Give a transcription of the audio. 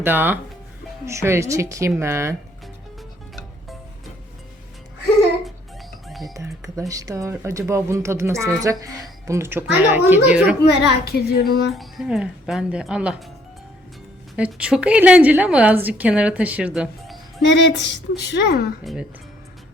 Da şöyle çekeyim ben. Evet arkadaşlar. Acaba bunun tadı nasıl olacak? Bunu da çok merak Anne, onu da ediyorum. çok merak ediyorum ha. Değil mi? Ben de. Allah. Evet, çok eğlenceli ama azıcık kenara taşırdım. Nereye taşıdın? Şuraya mı? Evet.